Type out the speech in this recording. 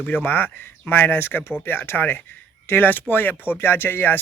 ပြီးတော့မှ Minus ကဖော်ပြထားတယ်။ Daily Sport ရဲ့ဖော်ပြချက်အရ